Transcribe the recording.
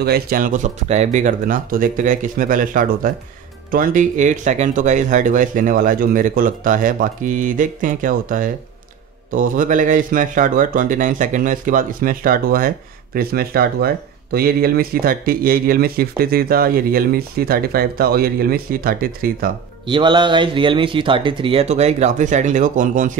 तो guys channel को subscribe भी कर देना। तो देखते गए किसमें पहले स्टार्ट होता है। 28 सेकंड तो गाइस हर डिवाइस लेने वाला है जो मेरे को लगता है, बाकी देखते हैं क्या होता है। तो सबसे पहले गाइस इसमें स्टार्ट हुआ है 29 सेकंड में, इसके बाद इसमें स्टार्ट हुआ है, फिर इसमें स्टार्ट हुआ है। तो ये Realme C30, ये Realme C53 था, ये Realme C35 था और ये Realme C33 था। ये वाला guys Realme C33 है। तो guys graphics setting देखो कौन कौन सी।